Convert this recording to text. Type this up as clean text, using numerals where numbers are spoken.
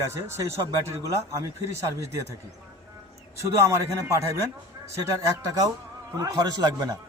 আছে, সেই সব ব্যাটারিগুলো আমি ফ্রি সার্ভিস দিয়ে থাকি। শুধু আমার এখানে পাঠাবেন, সেটার এক টাকাও কোনো খরচ লাগবে না।